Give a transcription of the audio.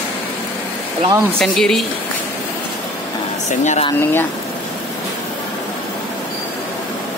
Tolong Om, sen kiri. Nah, sennya running ya.